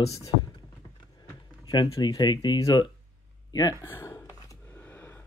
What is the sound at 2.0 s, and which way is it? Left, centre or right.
Speech, left.